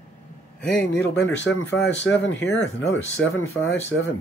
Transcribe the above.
Hey, Needlebender 757 here with another 757